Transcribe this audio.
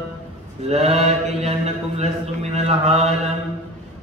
لكن لأنكم لستم من العالم.